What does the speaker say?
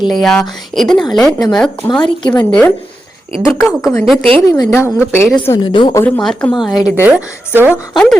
இல்லையா? இதனால நம்ம மாரிக்கு வந்து துர்காவுக்கு வந்து தேவி வந்து அவங்க பேரை சொன்னதும் ஒரு மார்க்கமாக ஆயிடுது. ஸோ அந்த